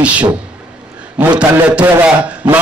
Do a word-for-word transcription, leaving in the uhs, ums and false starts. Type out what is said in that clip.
Mtaletewa.